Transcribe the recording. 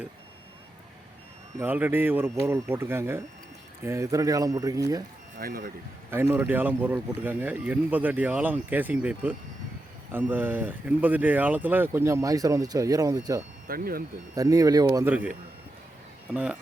இங்கே ஆல்ரெடி ஒரு போர்வெல் போட்டிருக்காங்க. எத்தனை அடி ஆழம் போட்டிருக்கீங்க? 500 அடி. 500 அடி ஆழம் போர்வெல் போட்டிருக்காங்க. 80 அடி ஆழம் கேசிங் பைப்பு. அந்த 80 அடி ஆழத்தில் கொஞ்சம் மாய்ச்சர் வந்துச்சோ, ஈரம் வந்துச்சோ? தண்ணி வந்து தண்ணி வெளியே வந்திருக்கு. ஆனால்.